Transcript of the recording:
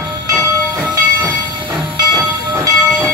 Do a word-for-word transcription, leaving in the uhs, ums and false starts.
(no speech)